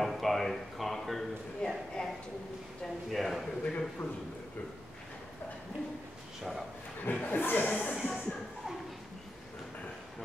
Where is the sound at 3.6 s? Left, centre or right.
Left.